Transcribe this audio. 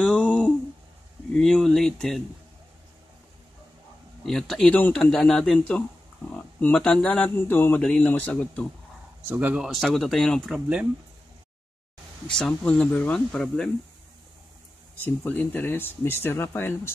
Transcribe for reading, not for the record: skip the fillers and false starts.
Accumulated. Itong tandaan natin to. Kung matandaan natin to, madali lang masagot to. So, sagot na tayo ng problem. Example number 1, problem. Simple interest. Mr. Rafael was